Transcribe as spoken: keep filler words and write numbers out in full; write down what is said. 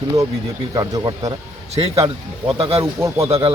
ছিল বিজেপির কার্যকর্তারা, সেই পতাকার উপর পতাকা।